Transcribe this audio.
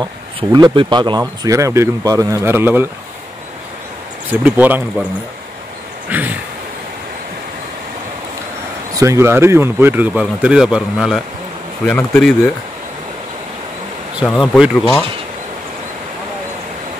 So உள்ளே போய் பார்க்கலாம். ஸோ இடம் எப்படி இருக்குன்னு பாருங்கள், வேறு லெவல். ஸோ எப்படி போகிறாங்கன்னு பாருங்கள். ஸோ இங்கே ஒரு அருவி ஒன்று போயிட்டுருக்கு பாருங்கள், தெரியுதா பாருங்கள் மேலே. ஸோ எனக்கு தெரியுது. ஸோ அங்கே தான் போயிட்டுருக்கோம்.